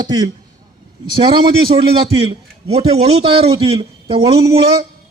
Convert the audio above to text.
जातील, शहरामध्ये सोडले जातील, मोठे वळू तयार होतील. त्या वळूंमुळं.